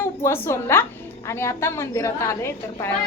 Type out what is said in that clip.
उपवास सोडला आणि आता मंदिरात आले तर पाया.